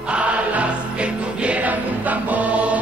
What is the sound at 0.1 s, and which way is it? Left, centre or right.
Music, right.